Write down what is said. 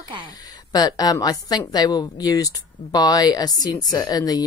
Okay. But I think they were used by a censor in the